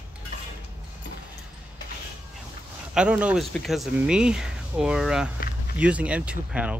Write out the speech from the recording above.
I don't know if it's because of me or using M2 panel.